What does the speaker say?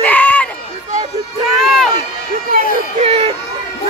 Come!